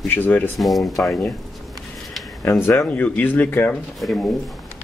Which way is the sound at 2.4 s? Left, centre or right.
Left.